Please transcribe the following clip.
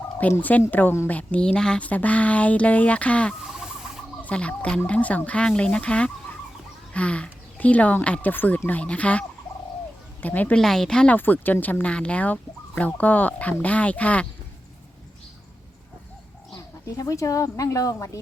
เป็นเส้นตรงแบบนี้นะคะ สบายเลยละค่ะ สลับกันทั้งสองข้างเลยนะคะ ค่ะ ที่ลองอาจจะฝืดหน่อยนะคะ แต่ไม่เป็นไรถ้าเราฝึกจนชำนาญแล้ว เราก็ทำได้ค่ะ สวัสดีท่านผู้ชมนั่งลงสวัสดี